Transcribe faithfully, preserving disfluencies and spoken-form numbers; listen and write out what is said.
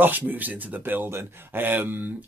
Ross moves into the building, um,